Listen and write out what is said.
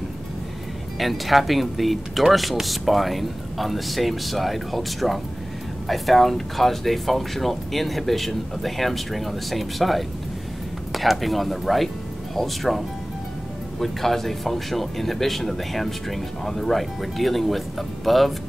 And tapping the dorsal spine on the same side, hold strong, I found caused a functional inhibition of the hamstring on the same side. Tapping on the right, hold strong, would cause a functional inhibition of the hamstrings on the right. We're dealing with above